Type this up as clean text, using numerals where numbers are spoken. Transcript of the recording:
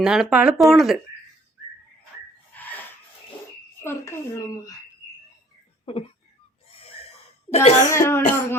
ഇന്നാണ് ഇപ്പോൾ ആള് പോണത്. ഉറക്കം.